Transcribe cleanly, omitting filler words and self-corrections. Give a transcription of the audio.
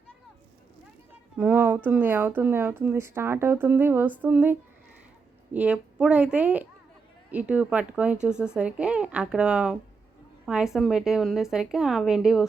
Move అవుతుంది అవుతుంది అవుతుంది, స్టార్ట్ అవుతుంది, వస్తుంది. ఎప్పుడైతే ఇటు పట్టుకొని చూసేసరికి అక్కడ పాయసం పెట్టి ఉండేసరికి ఆ వెండి.